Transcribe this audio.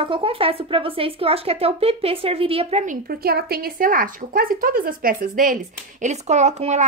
Só que eu confesso pra vocês que eu acho que até o PP serviria pra mim, porque ela tem esse elástico. Quase todas as peças deles, eles colocam um